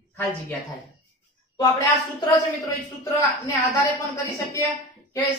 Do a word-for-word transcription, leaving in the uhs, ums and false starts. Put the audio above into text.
ખાલી જગ્યા થાય. તો આપણે આ સૂત્ર છે મિત્રો, એ સૂત્રને આધારે પણ કરી શકીએ કે.